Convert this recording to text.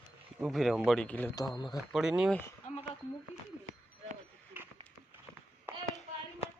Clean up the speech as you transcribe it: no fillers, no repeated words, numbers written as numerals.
ઊભી રહે, હું બળી ગઈ તો આમાં કાંઈક પડી નહીં હોય. આમાં કાંઈક મૂકી હતી ને.